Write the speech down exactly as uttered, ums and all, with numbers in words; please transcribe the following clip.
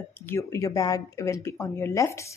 You, your bag will be on your left.